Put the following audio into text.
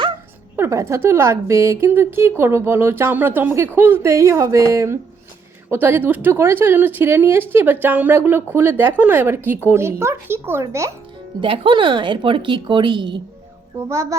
ওর ব্যথা তো লাগবে, কিন্তু কি করবো বলো, চামড়া তো আমাকে খুলতেই হবে। ও তো আজ দুষ্টু করেছে, ওই জন্য ছিঁড়ে নিয়ে এসেছি। এবার চামড়াগুলো খুলে দেখো না এবার কি করি। এরপর কি করবে? দেখো না এরপর কি করি। ও বাবা।